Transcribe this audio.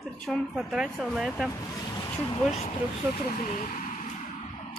Причем потратила на это чуть больше 300 рублей.